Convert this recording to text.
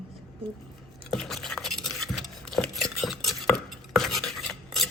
ปึ๊บ